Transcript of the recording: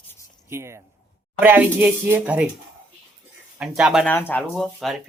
ઘેર. આપણે આવી જઈએ છીએ ઘરે અને ચા બનાવવાનું ચાલુ હો ઘરે.